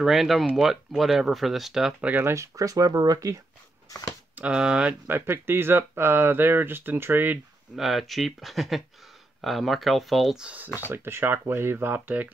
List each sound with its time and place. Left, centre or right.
0.0 s speech: centre
2.0 s speech: right
2.2 s speech: right
4.4 s speech: centre
5.0 s speech: right
7.7 s speech: centre
10.4 s speech: right
10.9 s speech: right